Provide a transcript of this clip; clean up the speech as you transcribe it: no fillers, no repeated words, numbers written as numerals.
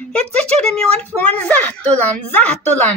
ہے، ژٕ چھُکھ نہٕ میون فون زانٛہہ تُلان، زانٛہہ تُلان۔